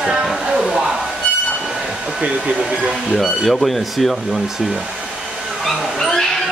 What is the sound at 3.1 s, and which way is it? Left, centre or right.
Speech, centre.